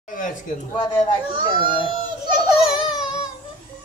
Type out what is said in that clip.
इसके अंदर। वो दे की करबै।